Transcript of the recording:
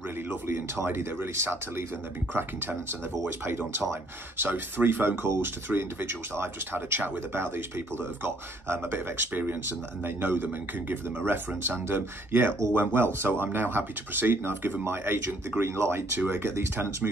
Really lovely and tidy. They're really sad to leave them. They've been cracking tenants and they've always paid on time. So 3 phone calls to 3 individuals that I've just had a chat with about these people that have got a bit of experience and they know them and can give them a reference. And yeah, all went well. So I'm now happy to proceed, and I've given my agent the green light to get these tenants moved.